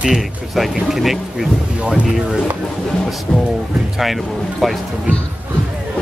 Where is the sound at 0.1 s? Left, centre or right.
Centre.